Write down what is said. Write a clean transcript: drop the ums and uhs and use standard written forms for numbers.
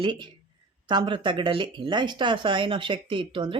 ತಾಮ್ರ ತಗಡಲ್ಲಿ ಇಲ್ಲ ಇಷ್ಟ ಏನೋ ಶಕ್ತಿ ಇತ್ತು ಅಂದರೆ.